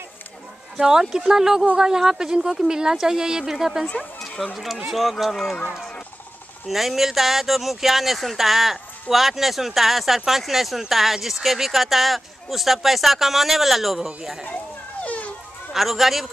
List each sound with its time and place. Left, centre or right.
0.7 s speech: centre
6.7 s speech: centre
14.4 s a sound: left
15.7 s speech: centre